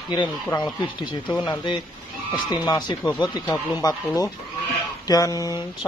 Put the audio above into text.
Kirim kurang lebih di situ nanti estimasi bobot 30-40 dan.